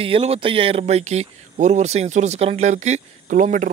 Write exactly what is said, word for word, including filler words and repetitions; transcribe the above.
எழுபத்தையாயிரம் ரூபாய்க்கு ஒரு வருஷம் இன்சூரன்ஸ் கரண்ட்டில் இருக்குது. கிலோமீட்டர்.